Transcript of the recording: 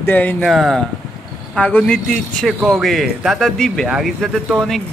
দেয় না, আরো নিতে ইচ্ছে করে। দাদা দিবে, আরিস দাদা তো অনেক।